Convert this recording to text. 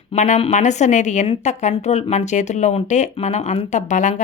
మనం మనసు అనేది ఎంత కంట్రోల్ మన చేతుల్లో ఉంటే మనం అంత బలంగా.